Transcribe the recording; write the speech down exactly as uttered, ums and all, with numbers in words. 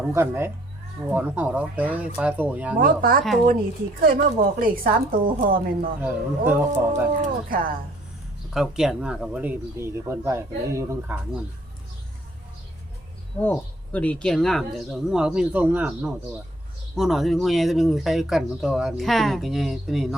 เหมือนกันเด้บ่น้ำเฮาเราเตยปลาโตอย่าง หมอ เดียว ปลาโตนี่ที่เคยมาบอกเลขสามตัวพอแม่นบ่ เออมันเคยมาขอกัน โอ้ค่ะ เขาเกลียนมากกับว่ารีดีที่เพิ่นไปก็เลยอยู่ตรงขางมันโอ้ก็ดีเกลียนงามแต่ตัวงัวก็มีโตงามเนาะตัวงัวน้อยตัวนี้งัวใหญ่ตัวนึงใช้กันมันตัวอันนี้ตัวนี้ก็ใหญ่ตัวนี้